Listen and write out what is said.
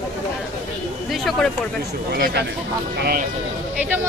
200 করে পড়বে। ঠিক আছে। এটা।